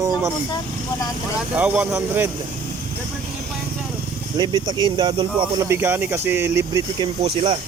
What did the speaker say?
Ma'am? Sir, 100. Ah, 100. Libre tikim pa yan, sir. Libre tikim. Doon po ako nabigani kasi libre tikim po sila.